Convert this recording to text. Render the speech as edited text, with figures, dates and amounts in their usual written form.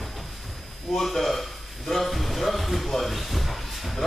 Вот так. Здравствуй, здравствуй, Владик.